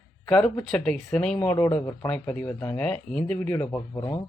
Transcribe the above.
கருப்பு சட்டை சினை மாடோட விற்பனை பதிவு தாங்க இந்த வீடியோவில் பார்க்க போகிறோம்.